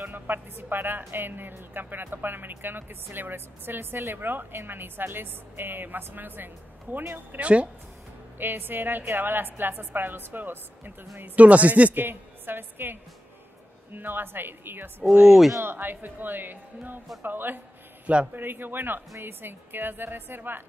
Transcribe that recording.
No participara en el campeonato panamericano que se celebró en Manizales más o menos en junio, creo. ¿Sí? Ese era el que daba las plazas para los juegos. Entonces me dice, ¿Tú no asististe? ¿Sabes qué? No vas a ir. Y yo así, Uy. No, ahí fue como de, no, por favor. Claro. Pero dije, bueno, me dicen, quedas de reserva.